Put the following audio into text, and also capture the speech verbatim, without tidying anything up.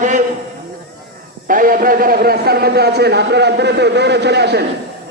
তাই আপনারা যারা রাস্তার মধ্যে আছেন, আপনারা দ্রুত দৌড়ে চলে আসেন।